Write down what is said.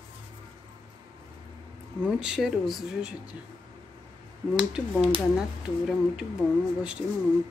Muito cheiroso, viu, gente? Muito bom, da Natura, muito bom, eu gostei muito.